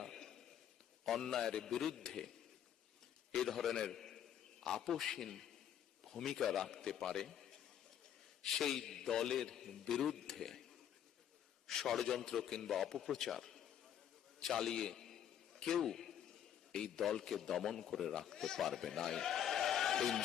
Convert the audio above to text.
অন্যায়ের বিরুদ্ধে এ ধরনের আপোষহীন ভূমিকা রাখতে পারে, সেই দলের বিরুদ্ধে ষড়যন্ত্র কিংবা অপপ্রচার চালিয়ে কেউ এই দলকে দমন করে রাখতে পারবে না।